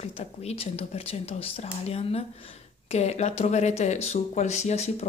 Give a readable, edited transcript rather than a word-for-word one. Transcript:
Scritta qui, 100% Australian, che la troverete su qualsiasi